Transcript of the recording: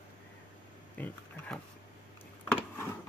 นี่นะครับ